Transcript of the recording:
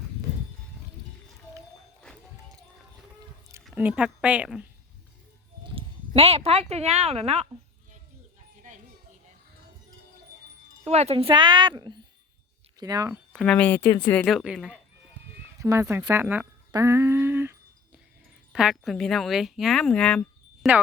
อันนี้ผักแป้ม แม่ผักจะยาวแล้วเนาะ คือว่าจังซั่น พี่น้อง พนนะแม่จื้นสิได้ลูกอีกแล้ว คือมาจังซั่นเนาะ ป้า ผักเพิ่นพี่น้องเอ้ย งามงาม ดอก